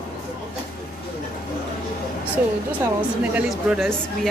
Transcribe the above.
So those are our Senegalese brothers. We